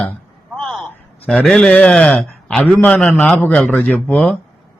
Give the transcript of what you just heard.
సరేలే, అభిమానాన్ని ఆపగలరా చెప్పు.